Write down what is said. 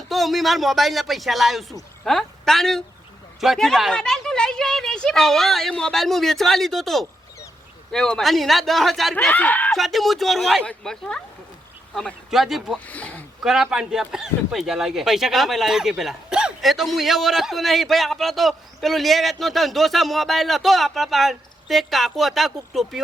તો હું મારા મોબાઈલ ના પૈસા લાવ્યો છું. હા? તાણ. પેલો ચોથી લાવ્યો? મોબાઈલ તું લઈ ગયો એ વેચી માર્યો. હવે એ મોબાઈલ હું વેચવા લીધો તો. એ અમાય. અને એના 10,000 રૂપિયા છે. સ્વાતિ હું ચોર હોય? બસ બસ, અમાય. ચોથી કરા પાંચથી પૈસા લાગે. પૈસા કના પૈસા લાવ્યો કે પેલા? એ તો હું એ ઓળખતો નહીં ભાઈ. આપડે તો પેલું લે વેચનો ધંધો છે, મોબાઈલ હતો આપણા પાસે. તે કાકો હતા કોક ટોપી.